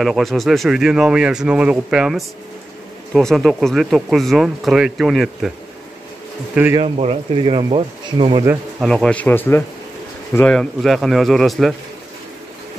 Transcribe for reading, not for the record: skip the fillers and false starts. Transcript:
Aloqa chiqasizlar. Shu video nomiga ham shu nomerda qo'yib qo'yamiz. 99 910 42 17. Telegram bor, Telegram bor. Shu nomerda aloqa chiqasizlar. Uzoq yaqin yozaverasizlar.